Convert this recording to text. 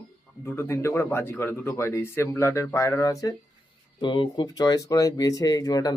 দুটো তিনটে করে বাজি করে দুটো পায়রাই, সেম ব্লাডের পায়রা আছে। তো খুব চয়েস করে আমি বেছে এই জোড়াটা।